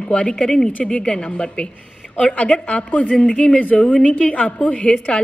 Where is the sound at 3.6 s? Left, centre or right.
Left.